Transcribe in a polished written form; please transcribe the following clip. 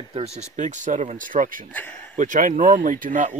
There's this big set of instructions, which I normally do not